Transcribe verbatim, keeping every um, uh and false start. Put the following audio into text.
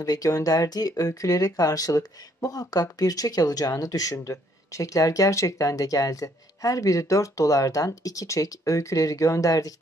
Ve gönderdiği öykülere karşılık muhakkak bir çek alacağını düşündü. Çekler gerçekten de geldi. Her biri dört dolardan iki çek öyküleri gönderdikten.